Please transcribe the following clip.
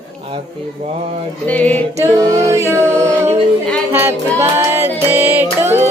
Happy birthday to you, happy birthday to.